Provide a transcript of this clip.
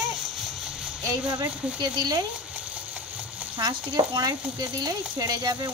এইভাবে ঠুকে দিলেই, ছাঁচটিকে কড়াই ঠুকে দিলেই ছেড়ে যাবে।